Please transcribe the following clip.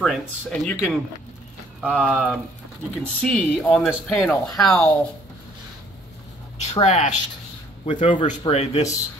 And you can see on this panel how trashed with overspray this